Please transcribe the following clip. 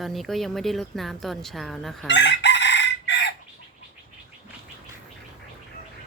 ตอนนี้ก็ยังไม่ได้รดน้ำตอนเช้านะคะ